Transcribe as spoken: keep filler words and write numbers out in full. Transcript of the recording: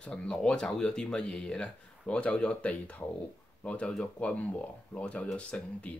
神攞走咗啲乜嘢嘢呢？攞走咗地土，攞走咗君王，攞走咗聖殿。